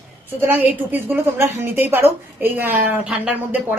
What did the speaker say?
সুতরাং এই টু পিসগুলো তোমরা নিতেই পারো এই ঠান্ডার মধ্যে পরা।